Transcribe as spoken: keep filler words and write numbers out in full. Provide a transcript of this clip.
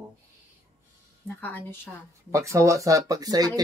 Naka ano siya. Pag sa, sa, pag sa Naka-